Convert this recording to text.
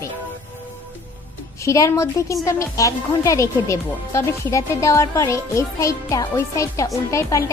শিরার মধ্যে কিন্তু আমি 1 ঘন্টা রেখে দেব। তবে শিরাতে দেওয়ার পরে এই সাইডটা ওই সাইডটা উল্টাই পাল্টাই।